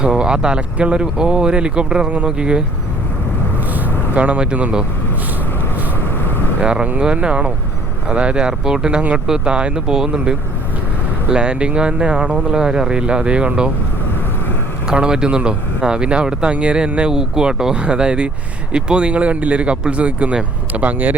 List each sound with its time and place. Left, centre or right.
0.0 s speech: centre
4.1 s speech: right
6.6 s speech: centre
14.8 s speech: centre